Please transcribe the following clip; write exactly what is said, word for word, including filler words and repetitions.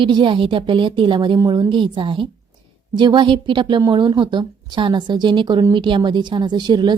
पीठ जे आहे ते आपल्याला या तेलामध्ये मळून घ्यायचं आहे. जेव्हा हे पीठ आपलं मळून होतं छान असं, जेणेकरून मीठ यामध्ये छान असं शिरलं.